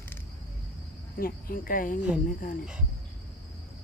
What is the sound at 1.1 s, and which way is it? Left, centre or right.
Speech, left.